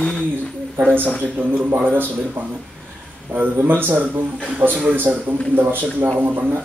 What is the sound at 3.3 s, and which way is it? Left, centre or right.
A man's voice, right.